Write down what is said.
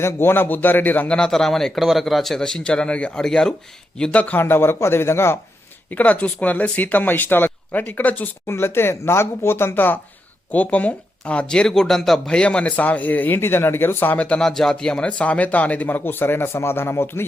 గోన బుద్ధారెడ్డి రంగనాథ రామని ఎక్కడి వరకు రచించాడని అడిగారు, యుద్ధకాండ వరకు. అదేవిధంగా ఇక్కడ చూసుకున్నట్లయితే సీతమ్మ ఇష్టాల రైట్. ఇక్కడ చూసుకున్నట్లయితే నాగుపోతంత కోపము, జేరుగొడ్డంత భయం అనే ఏంటిదని అడిగారు, సామెతన జాతీయం అనేది. సామెత అనేది మనకు సరైన సమాధానం అవుతుంది.